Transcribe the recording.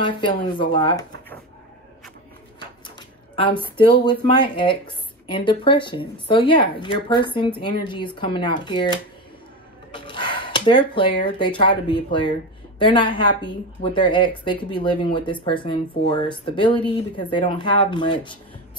My feelings a lot. I'm still with my ex in depression. So yeah, your person's energy is coming out here. They're a player. They try to be a player. They're not happy with their ex. They could be living with this person for stability because they don't have much.